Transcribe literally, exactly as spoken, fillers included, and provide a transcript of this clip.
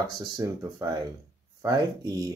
To simplify five e.